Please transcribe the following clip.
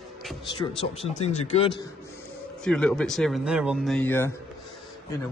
Strut tops and things are good. A few little bits here and there on the inner